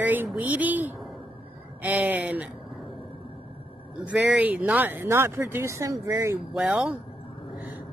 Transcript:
Very weedy and very not producing very well.